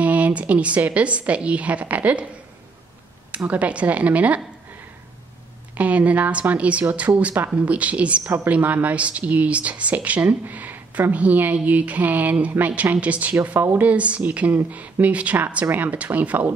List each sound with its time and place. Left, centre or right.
0.0 s speech: centre
3.3 s speech: centre
5.8 s speech: centre